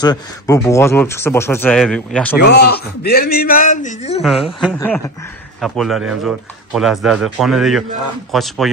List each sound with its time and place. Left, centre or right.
0.0 s speech: centre
2.3 s a man's voice: left
4.2 s speech: centre